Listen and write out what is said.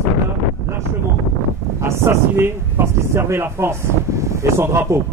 Soldats lâchement assassinés parce qu'ils servaient la France et son drapeau.